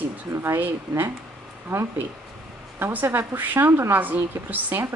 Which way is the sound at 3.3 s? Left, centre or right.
Right.